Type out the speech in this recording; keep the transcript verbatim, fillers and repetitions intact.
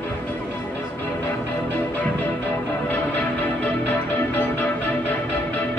(no speech)